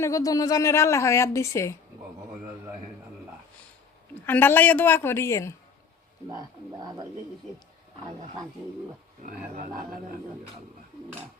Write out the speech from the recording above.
দুজনের আল্লাহ হয়াত দিছে। আন্ডার লাইয়ে দোয়া করিয়েন। আল্লাহ শান্তি। আল্লাহ।